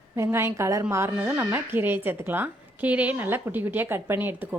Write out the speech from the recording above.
வெங்காயம் கலர் மாறினதும் நம்ம கீரையை சேர்த்துக்கலாம். கீரையை நல்லா குட்டி குட்டியாக கட் பண்ணி எடுத்துக்கோங்க.